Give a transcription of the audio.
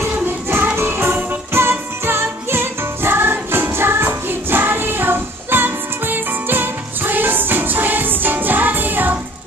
Daddy-o. Let's duck it, duck it, duck it, daddy-o. Let's twist it, twist it, twist it, daddy-o.